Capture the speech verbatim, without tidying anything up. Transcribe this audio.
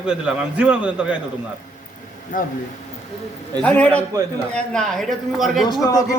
কয়ে দিলাম, আমি জীবন পর্যন্ত তোর গাড়িতে উঠুম না। না উঠলি। এই জীবন আমি কয়ে দিলাম। না, এটা তুমি ওর গাড়িতে উঠো।